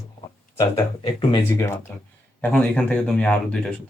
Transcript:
Just দেখো একটু ম্যাজিকের মাধ্যমে। এখন এখান থেকে তুমি আরো দুইটা সূত্র।